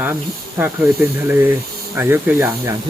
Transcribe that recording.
ำถ้าเคยเป็นทะเลยกตัวอย่างอย่าง